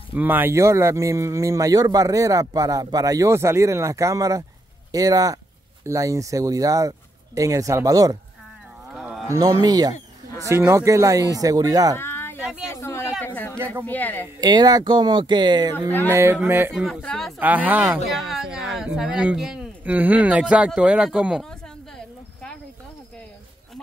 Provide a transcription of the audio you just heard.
Mi mayor barrera para yo salir en las cámaras era la inseguridad en El Salvador. No mía, sino que la inseguridad. Era como que ajá. Exacto, era como.